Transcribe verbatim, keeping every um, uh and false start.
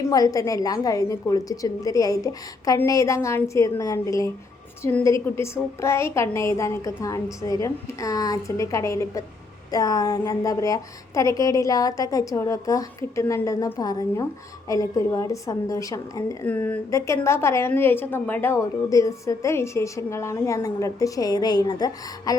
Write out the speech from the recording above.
പോലെ തന്നെ എല്ലാം കഴിഞ്ഞ് കുളിച്ച് ചുന്ദരിയായിട്ട് കണ്ണെഴുതാൻ കാണിച്ചു തരുന്നത് കണ്ടില്ലേ? ചുന്ദരിക്കുട്ടി സൂപ്പറായി കണ്ണെഴുതാനൊക്കെ കാണിച്ചു തരും. അച്ഛന്റെ കടയിലിപ്പം എന്താ പറയുക, തരക്കേടില്ലാത്ത കച്ചവടമൊക്കെ കിട്ടുന്നുണ്ടെന്ന് പറഞ്ഞു. അതിലൊക്കെ ഒരുപാട് സന്തോഷം. ഇതൊക്കെ എന്താ പറയുകയെന്ന് ചോദിച്ചാൽ നമ്മുടെ ഓരോ ദിവസത്തെ വിശേഷങ്ങളാണ് ഞാൻ നിങ്ങളുടെ അടുത്ത് ഷെയർ ചെയ്യുന്നത്. അല്ല.